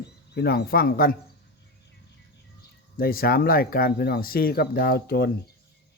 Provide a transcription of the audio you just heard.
พี่น้องฟังกัน ได้สามรายการพี่น้องซีกับดาวโจร